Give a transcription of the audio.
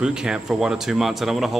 Boot camp for 1 or 2 months, and I want to hold